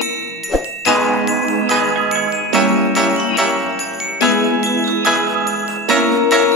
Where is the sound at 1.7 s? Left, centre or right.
Centre.